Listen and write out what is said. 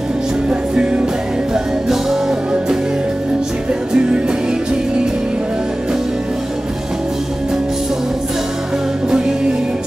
Je passe du rêve à l'empire, j'ai perdu l'équilibre. Sans un bruit.